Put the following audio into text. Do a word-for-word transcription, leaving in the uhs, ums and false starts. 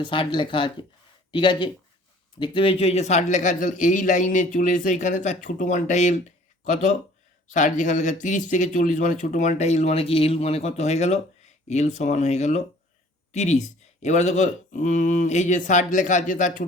ষাট লেখা আছে, ঠিক আছে? দেখতে পেয়েছো? এই যে ষাট লেখা আছে, তাহলে এই লাইনে চলে এসে এখানে তার ছোটো মানটা এল কত? ষাট যেখানে লেখা তিরিশ থেকে চল্লিশ, মানে ছোটো মানটা এল, মানে কি? এল মানে কত হয়ে গেল? এল সমান হয়ে গেল তিরিশ। এবার দেখো, এই যে ষাট লেখা আছে, তার ছোটো।